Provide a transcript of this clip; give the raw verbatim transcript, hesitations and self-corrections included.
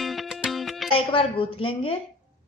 एक बार गूंथ लेंगे।